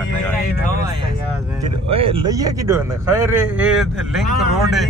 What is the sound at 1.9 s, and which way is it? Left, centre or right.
Speech, centre.